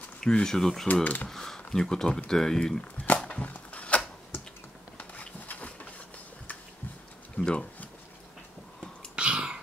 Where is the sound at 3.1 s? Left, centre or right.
Left.